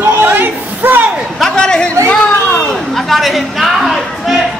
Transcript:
They front. I gotta hit 9. I gotta hit 9.